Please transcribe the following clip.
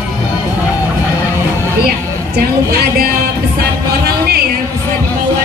Iya, jangan lupa ada pesan moralnya ya, pesan himbauan.